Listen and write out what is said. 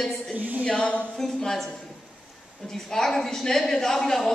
Jetzt in diesem Jahr fünfmal so viel. Und die Frage, wie schnell wir da wieder raus.